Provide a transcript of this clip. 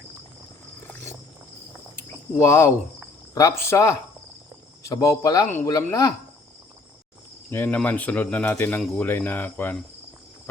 Wow! Rapsa! Sabaw pa lang, ulam na. Ngayon naman, sunod na natin ang gulay na kwan.